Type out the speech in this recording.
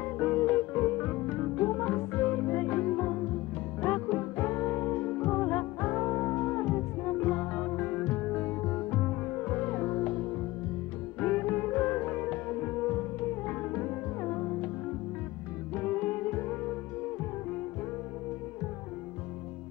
בליבי ומחזיר באימה, רק וראה כל הארץ נמה.